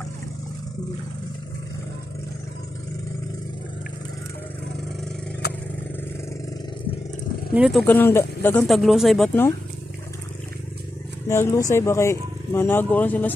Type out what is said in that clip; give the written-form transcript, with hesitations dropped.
Nindot og kanang daghang taglusay bat no? Naglusay ba kay manago na sila.